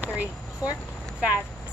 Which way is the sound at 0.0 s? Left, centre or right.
Centre.